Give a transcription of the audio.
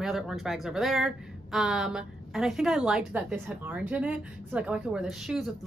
My other orange bag's over there. And I think I liked that this had orange in it. It's like, oh, I could wear the shoes with